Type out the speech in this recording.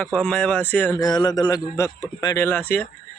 નાખવામાં આવ્યા છે અને અલગ અલગ વિભાગ પાડેલા છે.